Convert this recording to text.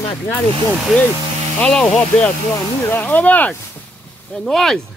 Maquinário eu comprei. Olha lá o Roberto, meu amigo. Ô, Marcos, é nóis!